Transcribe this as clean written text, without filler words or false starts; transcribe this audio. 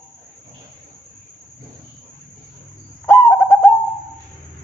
(no speech)